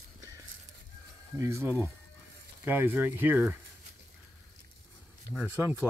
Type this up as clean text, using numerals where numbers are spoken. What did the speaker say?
These little guys right here are sunflowers.